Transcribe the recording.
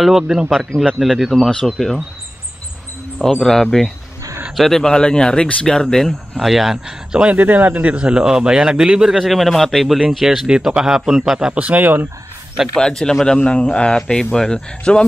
Luwag din ang parking lot nila dito, mga suki, oh. Oh, grabe. So ito yung pangalan niya, Riggs Garden. Ayan. So ngayon dito natin dito sa loob. Ayan, nag-deliver kasi kami ng mga table and chairs dito kahapon pa. Tapos ngayon, nagpa-add sila madam ng table. So ma'am,